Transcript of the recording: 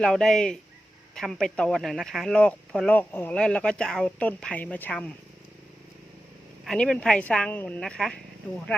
เราได้ ทำไปตอนนะคะลอกพอลอกออกแล้วเราก็จะเอาต้นไผ่มาชำ อันนี้เป็นไผ่ซางหมุนนะคะ ดู